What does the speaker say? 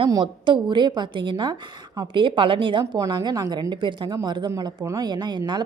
மொத்த ஊரே பார்த்தீங்கன்னா அப்படியே பழனி தான் போனாங்க. நாங்கள் 2 பேர் தாங்க மருதமலை போனோம். ஏன்னா என்னால்.